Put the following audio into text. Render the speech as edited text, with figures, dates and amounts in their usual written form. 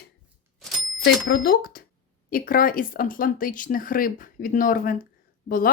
Цей продукт, ікра із атлантичних риб від Норвен, була